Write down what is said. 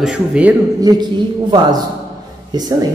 O chuveiro e aqui o vaso. Excelente.